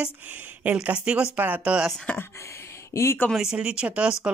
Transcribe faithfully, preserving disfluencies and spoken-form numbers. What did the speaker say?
El castigo es para todas. Y como dice el dicho, todos